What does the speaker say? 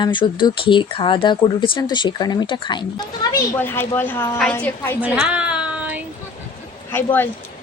আমি সদ্য খেয়ে খাওয়া দাওয়া করে উঠেছিলাম, তো সে কারণে আমি এটা খাইনি। বল হাই, বল হাই, বল হাই, হাই বল।